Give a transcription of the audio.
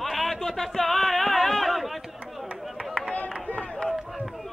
Hai, hai, tot așa, hai, hai, hai!